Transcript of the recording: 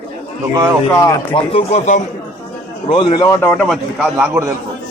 ఒక వస్తువు కోసం రోజు నిలబడ్డం అంటే మంచిది కాదు, నాకు కూడా తెలుసు.